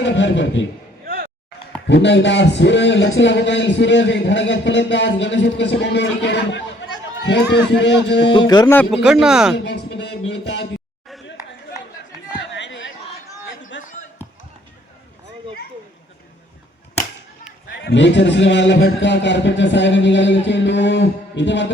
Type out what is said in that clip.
बाहेर पडते. पुन्हा एकदा सूर्य लक्ष लागून राहील. सूरज एक धडाका फलंदाज गणेश उत्कर्ष मुंबईकडून खेळतो सूरज. तू कर ना, पकड ना. बॉक्समध्ये मिळतात. लेगच्या दिशेने मारला फटका, कार्पेटच्या सहाय्याने निघालेला चेंडू इथे मात्र.